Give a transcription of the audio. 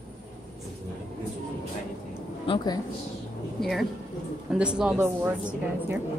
Okay. Here. And this is all the awards you guys here.